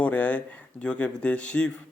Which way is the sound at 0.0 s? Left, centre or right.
Left.